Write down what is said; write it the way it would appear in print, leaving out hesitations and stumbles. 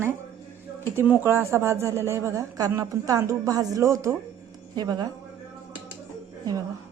नाही, किती मोकळा असा भात झालेला आहे बघा, कारण आपण तांदूळ भाजलो होतो. हे बघा, हे बघा.